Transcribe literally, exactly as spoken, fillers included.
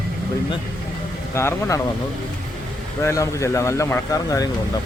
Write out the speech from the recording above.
അപ്പോൾ ഇന്ന് കാറും കൊണ്ടാണ് വന്നത്. എന്തായാലും നമുക്ക് ചെല്ലാം. നല്ല മഴക്കാറും കാര്യങ്ങളുണ്ട്.